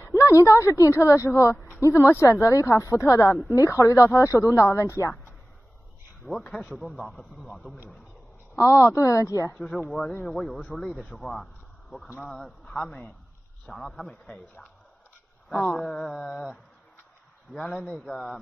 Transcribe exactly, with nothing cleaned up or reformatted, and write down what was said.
那您当时订车的时候，你怎么选择了一款福特的？没考虑到它的手动挡的问题啊？我开手动挡和自动挡都没问题。哦，都没问题。就是我认为我有的时候累的时候啊，我可能他们想让他们开一下，但是原来那个。